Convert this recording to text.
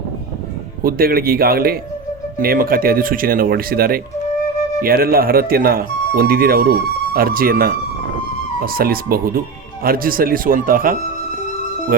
ಹುದ್ದೆಗಳಿಗೆ ಈಗಾಗಲೇ ನೇಮಕಾತಿ ಅಧಿಸೂಚನೆಯನ್ನು ಹೊರಡಿಸಿದ್ದಾರೆ. ಯಾರೆಲ್ಲ ಅರ್ಹತೆಯನ್ನು ಹೊಂದಿದ್ದೀರಿ, ಅವರು ಅರ್ಜಿಯನ್ನು ಸಲ್ಲಿಸಬಹುದು. ಅರ್ಜಿ ಸಲ್ಲಿಸುವಂತಹ.